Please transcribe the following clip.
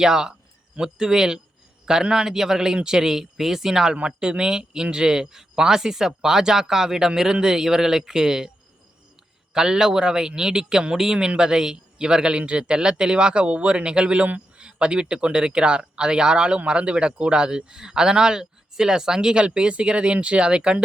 ஐயா முத்துவேல் கருணாநிதி அவர்களையும் சரி பேசினால் மட்டுமே இன்று பாசிச பாஜகவிடமிருந்து இவர்களுக்கு கள்ள உறவை நீடிக்க முடியும் என்பதை இவர்கள் இன்று தெள்ளத் தெளிவாக ஒவ்வொரு நிகழ்விலும் பதிவிட்டு கொண்டிருக்கிறார். அதை யாராலும் மறந்துவிடக்கூடாது. அதனால் சில சங்கிகள் பேசுகிறது என்று அதை கண்டு.